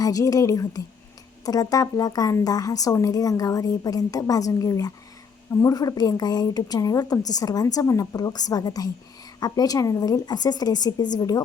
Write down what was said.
भाजी रेडी होते. तर आता आपला कांदा हा सोनेरी रंगावर येईपर्यंत भाजून घेऊया. मूड फूड प्रियंका या यूट्यूब चॅनलवर तुमचं सर्वांचं मनपूर्वक स्वागत आहे. आपल्या चॅनलवरील असेच रेसिपीज व्हिडिओ.